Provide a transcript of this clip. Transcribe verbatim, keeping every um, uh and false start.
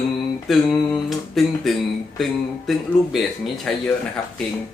ตึงตึงตึงตึงตึงลูกเบสอย่างนี้ใช้เยอะนะครับเพลง